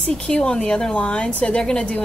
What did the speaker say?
on the other line, so they're going to do